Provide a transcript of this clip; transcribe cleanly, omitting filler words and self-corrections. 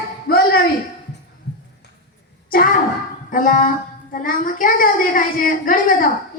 બોલ રવિ. ચાર. અલા, તને આમાં ક્યાં ચાર દેખાય છે? ગણી બતાવ.